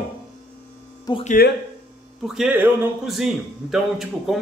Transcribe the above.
Por quê? Porque eu não cozinho. Então, tipo, como